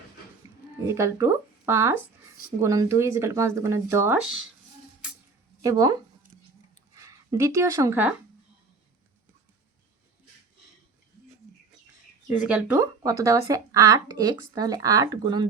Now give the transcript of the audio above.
Is equal to 5 গুণন 2 is equal 5 দুগুণে 10 এবং দ্বিতীয় সংখ্যা is equal to কত দেওয়া আছে? 8 এক্স। তাহলে 8 গুণন।